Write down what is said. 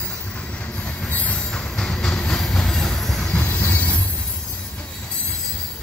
(no speech)